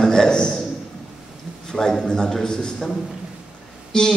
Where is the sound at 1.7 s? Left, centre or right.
Centre.